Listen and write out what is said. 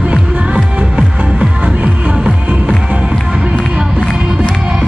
Be mine, and I'll be your baby. I'll be your baby.